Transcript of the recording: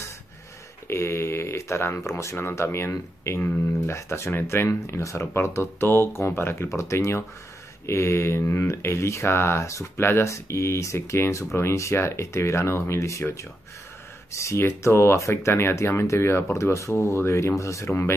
Estarán promocionando también en las estaciones de tren, en los aeropuertos, todo como para que el porteño elija sus playas y se quede en su provincia este verano 2018. Si esto afecta negativamente a Puerto Iguazú, deberíamos hacer un